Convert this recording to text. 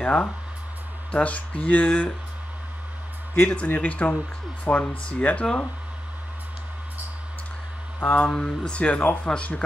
Ja, das Spiel geht jetzt in die Richtung von Seattle. Ist hier in Aufmaschine.